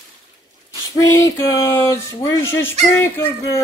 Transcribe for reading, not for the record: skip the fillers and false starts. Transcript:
Sprinkles, where's your sprinkle girl?